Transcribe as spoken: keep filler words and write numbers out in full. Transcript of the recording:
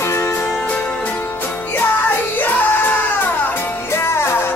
Yeah, yeah, yeah.